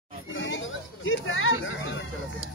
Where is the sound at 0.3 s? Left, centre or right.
Left.